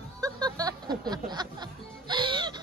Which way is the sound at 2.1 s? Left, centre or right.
Centre.